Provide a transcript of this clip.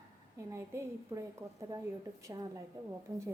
నేనైతే ఇప్పుడే కొత్తగా యూట్యూబ్ ఛానల్ అయితే ఓపెన్.